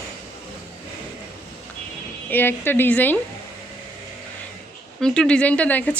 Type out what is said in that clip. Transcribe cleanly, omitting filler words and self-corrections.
এই একটা ডিজাইন, আমি একটু ডিজাইনটা দেখাচ্ছি।